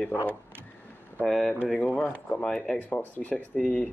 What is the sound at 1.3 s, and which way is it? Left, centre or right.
Speech, centre.